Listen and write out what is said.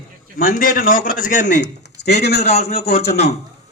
మందేటి నూకరాజు గారిని స్టేజ్ మీద రావాల్సిందిగా కోరుచున్నాం.